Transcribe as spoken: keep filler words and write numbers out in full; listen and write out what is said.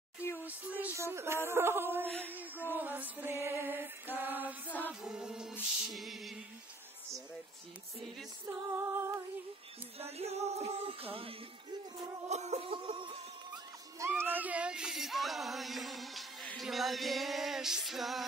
И услышав порой голос предков зовущий, серой птицей весной из далеких ветров, Беловежский краю, Беловежской.